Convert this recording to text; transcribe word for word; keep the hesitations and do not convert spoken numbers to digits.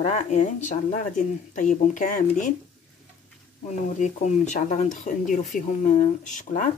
رائعين. ان شاء الله غادي نطيبهم كاملين ونوريكم ان شاء الله غندخل نديرو فيهم الشوكولات.